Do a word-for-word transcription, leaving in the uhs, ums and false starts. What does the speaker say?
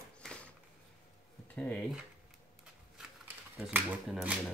Okay. Doesn't work, then I'm gonna.